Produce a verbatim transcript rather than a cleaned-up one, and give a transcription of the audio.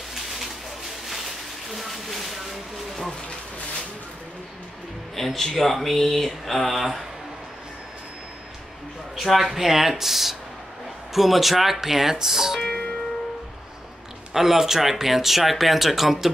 And she got me uh, track pants, Puma track pants. I love track pants. Track pants are comfortable.